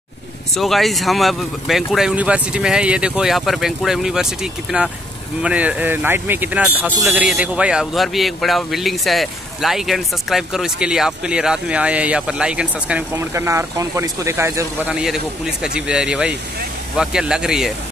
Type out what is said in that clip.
So guys हम अब Bankura university में है। ये देखो यहाँ पर बांकुड़ा यूनिवर्सिटी कितना माने नाइट में कितना धांसू लग रही है। देखो भाई उधर भी एक बड़ा बिल्डिंग सा है। Like and subscribe करो इसके लिए, आपके लिए रात में आए हैं यहाँ पर। Like and subscribe comment करना, और कौन कौन इसको देखा है जरूर बताना। ये देखो पुलिस का जीप जा रही है भाई, वाह क्या लग रही है।